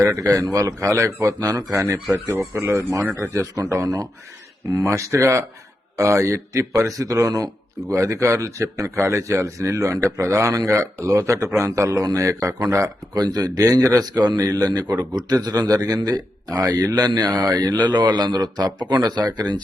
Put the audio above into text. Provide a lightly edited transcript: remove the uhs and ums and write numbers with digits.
Direct గా involve కాలేకపోతున్నాను, కానీ ప్రతి ఒక్కళ్ళు మానిటర్ చేసుకుంటా ఉన్నాం. మస్ట్ గా ఎట్టి పరిస్థితిలోనూ అధికారులు చెప్పిన ఖాళీ చేయాల్సిన ఇల్లు అంటే ప్రధానంగా లోతట్టు ప్రాంతాల్లో ఉన్నాయే కాకుండా కొంచెం డేంజరస్ గా ఉన్న ఇళ్లన్నీ కూడా గుర్తించడం జరిగింది. ఆ ఇళ్లలో వాళ్ళందరూ తప్పకుండా సహకరించి.